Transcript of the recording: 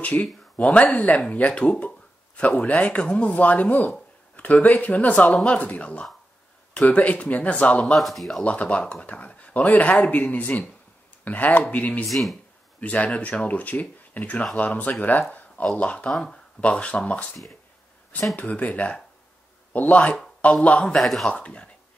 Ki, "Və men lem yetub feulaika humuz zalimun." Tövbə etməyənlər zalimlardır deyir Allah. Tövbə etməyənlər zalimlardır deyir Allah təbarək və təala. Ona görə hər birinizin, yəni hər birimizin üzərinə düşən odur ki, yəni günahlarımıza görə Allahdan bağışlanmaq istəyək. Sən tövbə elə. Vallahi Allahın vədi haqdır yəni.